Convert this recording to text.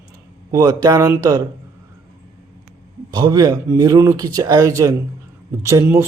व त्यानंतर भव्य मिरवणुकीचे आयोजन.